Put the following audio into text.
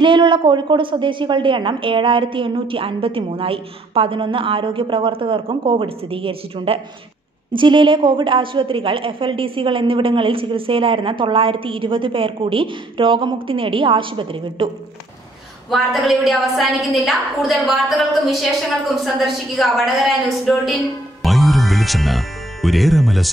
ജില്ലയിലുള്ള കോഴിക്കോട് സ്വദേശികളുടെ എണ്ണം 7853ആയി. 11 ആരോഗ്യ പ്രവർത്തകർക്കും കോവിഡ് സ്ഥിരീകരിച്ചിട്ടുണ്ട്. ജില്ലയിലെ കോവിഡ് ആശുപത്രികൾ, FLDCകൾ എന്നിവിടങ്ങളിൽ ചികിത്സയിലായിരുന്ന 920 പേർ കൂടി രോഗമുക്തി നേടി ആശുപത്രി വിട്ടു. വാർത്തകൾ ഇവിടെ അവസാനിക്കുന്നില്ല. കൂടുതൽ വാർത്തകൾക്കും വിശേഷങ്ങൾക്കും സന്ദർശിക്കുക vadakaranews.in. മയൂരം വെളിച്ചെണ്ണ, ഒരേറെമല.